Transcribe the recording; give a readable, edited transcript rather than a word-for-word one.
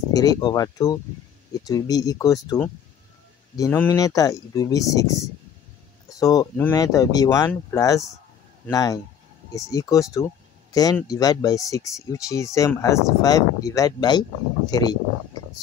3 over 2, it will be equals to denominator, it will be 6. So numerator will be 1 plus 9 is equals to 10 divided by 6, which is same as 5 divided by 3.